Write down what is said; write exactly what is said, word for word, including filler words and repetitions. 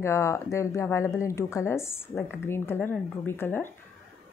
Uh, they will be available in two colors, like a green color and ruby color.